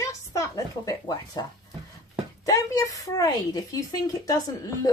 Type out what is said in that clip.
Just that little bit wetter. Don't be afraid if you think it doesn't look.